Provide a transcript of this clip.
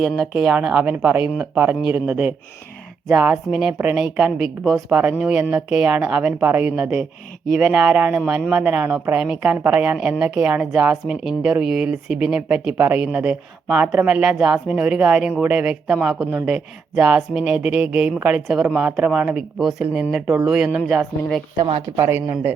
എന്നൊക്കെയാണ് അവൻ പറഞ്ഞിരുന്നത്. ജാസ്മിനെ പ്രണയിക്കാൻ ബിഗ് ബോസ് പറഞ്ഞു എന്നൊക്കെയാണ് അവൻ പറയുന്നത്. ഇവനാരാണ്, മന്മഥനാണോ പ്രേമിക്കാൻ പറയാൻ എന്നൊക്കെയാണ് ജാസ്മിൻ ഇന്റർവ്യൂവിൽ സിബിനെ പറ്റി പറയുന്നത്. മാത്രമല്ല, ജാസ്മിൻ ഒരു കാര്യം കൂടെ വ്യക്തമാക്കുന്നുണ്ട്. ജാസ്മിൻ എതിരെ ഗെയിം കളിച്ചവർ മാത്രമാണ് ബിഗ് ബോസിൽ നിന്നിട്ടുള്ളൂ എന്നും ജാസ്മിൻ വ്യക്തമാക്കി പറയുന്നുണ്ട്.